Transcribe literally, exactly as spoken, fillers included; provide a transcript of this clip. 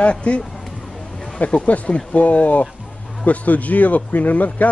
Ecco, questo è un po' questo giro qui nel mercato.